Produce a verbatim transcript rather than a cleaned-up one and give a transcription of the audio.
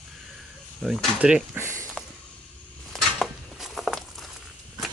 La ventitré.